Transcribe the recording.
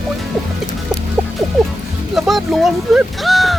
ระเบิดรัวเพื่อน